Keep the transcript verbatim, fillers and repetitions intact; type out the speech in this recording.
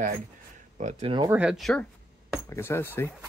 But in an overhead, sure. Like I said, see?